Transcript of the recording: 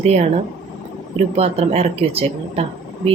ഒരു പാത്രം ഇറക്കി വെച്ചേക്കണം കേട്ടോ.